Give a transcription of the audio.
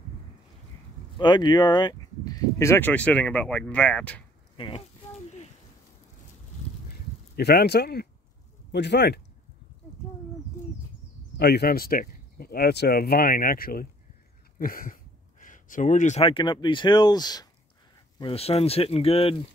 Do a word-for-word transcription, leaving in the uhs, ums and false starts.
Bug, you all right? He's actually sitting about like that, you know. You found something? What'd you find? Oh, you found a stick. That's a vine, actually. So we're just hiking up these hills where the sun's hitting good.